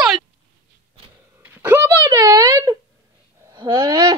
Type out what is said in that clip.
Come on in! Huh?